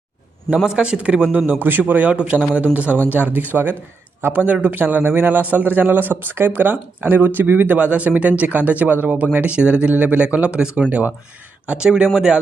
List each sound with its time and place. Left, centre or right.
0.6 s a man's voice: centre
1.5 s a man's voice: right
1.9 s a man's voice: right
11.6 s speech: centre